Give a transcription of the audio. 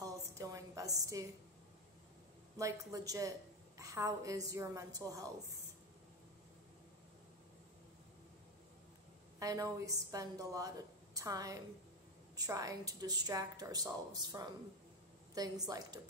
Health doing, bestie? Like, legit, how is your mental health? I know we spend a lot of time trying to distract ourselves from things like depression.